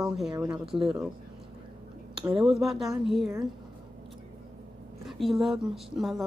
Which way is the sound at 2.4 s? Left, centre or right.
Centre.